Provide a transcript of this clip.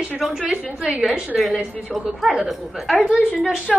始终追寻最原始的人类需求和快乐的部分，而遵循着社